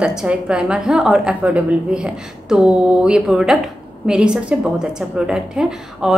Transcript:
अच्छा एक प्राइमर है और अफोर्डेबल भी है। तो ये प्रोडक्ट मेरे हिसाब से बहुत अच्छा प्रोडक्ट है। और।